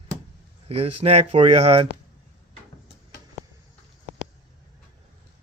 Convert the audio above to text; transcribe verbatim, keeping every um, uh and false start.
I got a snack for you, hon.